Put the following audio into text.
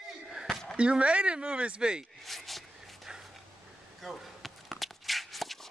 You made it move his feet. Go.